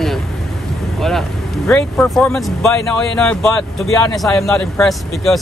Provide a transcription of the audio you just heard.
Wala. Great performance by Naoya Inoue, but to be honest, I am not impressed because